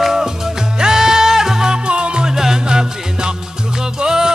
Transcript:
يا رغبوا مولانا فينا، رغبوا.